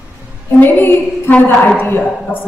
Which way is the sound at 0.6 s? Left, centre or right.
Left.